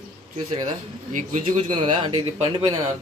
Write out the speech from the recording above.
చూసారు కదా, ఈ గుజ్జు గుజ్జుకుంది కదా, అంటే ఇది పండిపోయిందని అర్థం.